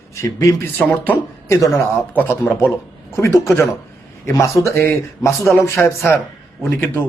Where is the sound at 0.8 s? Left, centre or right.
Centre.